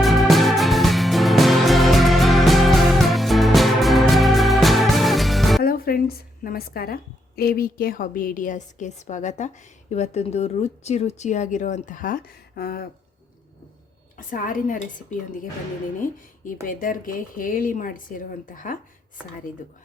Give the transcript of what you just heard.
Hello friends, ನಮಸ್ಕಾರ. AVK hobby ಐಡಿಯಾಸ್ಗೆ ಸ್ವಾಗತ. ಇವತ್ತೊಂದು ರುಚಿ ರುಚಿಯಾಗಿರುವಂತಹ ಸಾರಿನ ರೆಸಿಪಿಯೊಂದಿಗೆ ಬಂದಿದ್ದೀನಿ. ಈ ವೆದರ್ಗೆ ಹೇಳಿ ಮಾಡಿಸಿರುವಂತಹ ಸಾರಿದು.